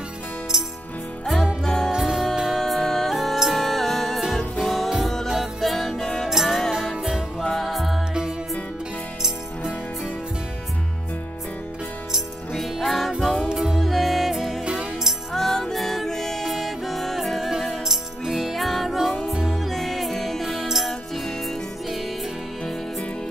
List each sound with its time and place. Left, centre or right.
1.6 s music: centre
1.9 s music: centre
7.4 s music: centre
12.5 s music: centre
14.6 s music: centre
15.3 s music: centre